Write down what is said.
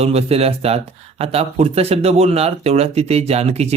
जाऊन बसलेले असतात. आता पुढचा शब्द बोलणार तेवढ्यात तिथे जानकीची.